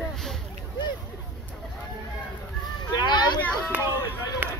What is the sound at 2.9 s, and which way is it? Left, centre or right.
Speech, left.